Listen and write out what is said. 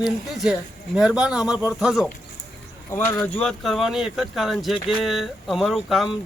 વિનંતી છે, મહેરબાન અમારા પર થજો. અમારે રજૂઆત કરવાની એક જ કારણ છે કે અમારું કામ.